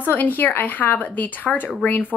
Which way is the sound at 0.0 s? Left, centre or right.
Left.